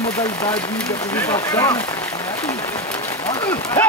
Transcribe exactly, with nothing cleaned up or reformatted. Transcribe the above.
Modalidade de apresentação, né?